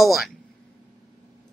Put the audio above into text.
One.